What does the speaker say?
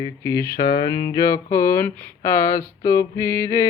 কিষান যখন আসতো ফিরে।